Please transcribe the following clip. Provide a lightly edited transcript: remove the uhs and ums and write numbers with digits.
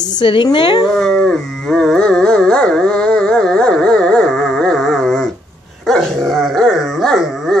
Sitting there?